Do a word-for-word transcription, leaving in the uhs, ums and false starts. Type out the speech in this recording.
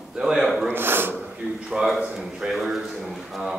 They only have room for a few trucks and trailers and, um,